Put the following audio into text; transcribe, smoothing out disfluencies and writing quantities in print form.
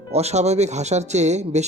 অস্বাভাবিক হাসার চেয়ে বেশি।